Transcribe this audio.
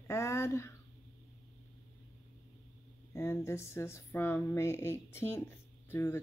Ad. And this is from May 18th through the